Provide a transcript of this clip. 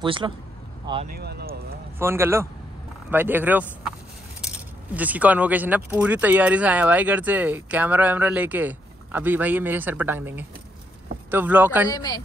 पूछ लो, आने वाला होगा, फोन कर लो। भाई देख रहे हो जिसकी कॉन्वोकेशन है, पूरी तैयारी से आया भाई घर से, कैमरा वैमरा लेके। अभी भाई ये मेरे सर पर टांग देंगे। तो व्लॉग।